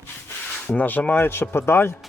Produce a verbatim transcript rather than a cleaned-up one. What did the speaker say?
Нажимаючи педаль,